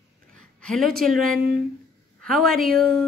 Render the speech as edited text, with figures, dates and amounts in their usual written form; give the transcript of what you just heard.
Hello children, how are you?